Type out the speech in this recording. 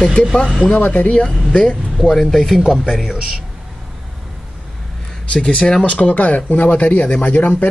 Quepa una batería de 45 amperios. Si quisiéramos colocar una batería de mayor amperaje,